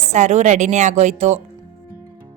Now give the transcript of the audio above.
ಸಾರು ರೆಡಿನೇ ಆಗೋಯ್ತು.